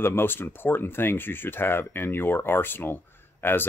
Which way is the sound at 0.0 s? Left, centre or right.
Left.